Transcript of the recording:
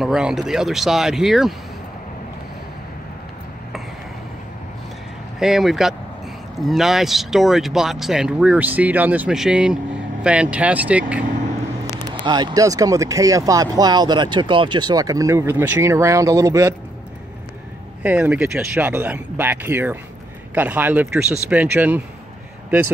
Around to the other side here. And we've got nice storage box and rear seat on this machine. Fantastic. It does come with a KFI plow that I took off just so I could maneuver the machine around a little bit. And let me get you a shot of the back here. Got Highlifter suspension. This